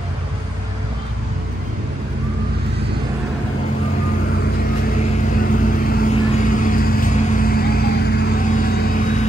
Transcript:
(no speech)